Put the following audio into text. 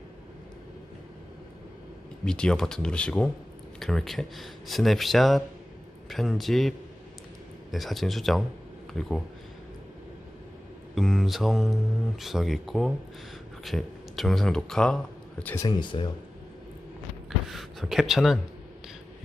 미디어 버튼 누르시고 그럼 이렇게 스냅샷, 편집, 네, 사진 수정, 그리고 음성 주석이 있고 이렇게 동영상 녹화, 재생이 있어요. 그래서 캡처는